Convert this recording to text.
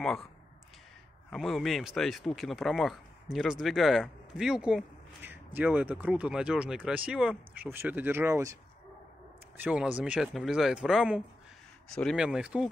Промах. А мы умеем ставить втулки на промах, не раздвигая вилку. Делая это круто, надежно и красиво, чтобы все это держалось. Все у нас замечательно влезает в раму. Современные втулки.